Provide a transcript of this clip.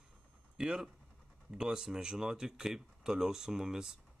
Ir duosime žinoti, kaip toliau su mumis.